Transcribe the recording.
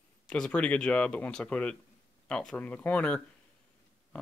Does a pretty good job, but once I put it out from the corner,